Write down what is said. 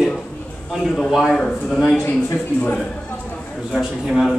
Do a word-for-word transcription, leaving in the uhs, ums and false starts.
Under the wire for the nineteen fifty limit. It was actually came out in